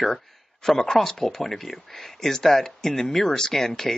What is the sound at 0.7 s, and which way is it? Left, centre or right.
Speech, centre.